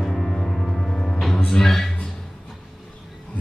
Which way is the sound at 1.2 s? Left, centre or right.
Centre.